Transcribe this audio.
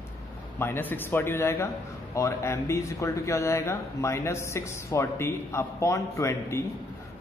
-640 हो जाएगा। और MB is equal to क्या हो जाएगा, -640 अपॉन 20।